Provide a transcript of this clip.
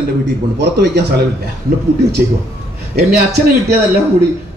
എന്റെ വീട്ടിൽ കൊണ്ട് പുറത്ത് വയ്ക്കാൻ സ്ഥലമില്ല, എന്നെ പൂട്ടി വെച്ചേക്കുവാ. എന്റെ അച്ഛന് കിട്ടിയതെല്ലാം കൂടി.